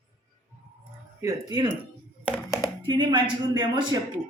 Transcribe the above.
ఇగో తిను, తిని మంచిగుందేమో చెప్పు.